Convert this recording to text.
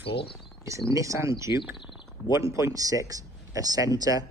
It's a Nissan Juke 1.6 Acenta